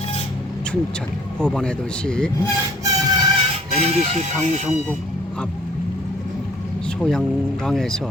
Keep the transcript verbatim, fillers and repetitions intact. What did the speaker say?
춘천 호반의 도시 엠비씨 방송국 앞 소양강에서.